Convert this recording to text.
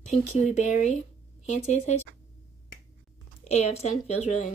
Pink Kiwi Berry hand sanitizer. 8 out of 10, feels really